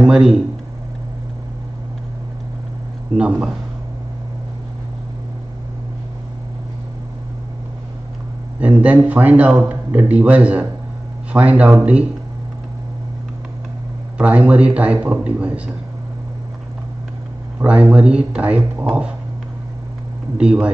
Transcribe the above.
Primary number, and then find out the divisor, find out the primary type of divisor, primary type of divisor.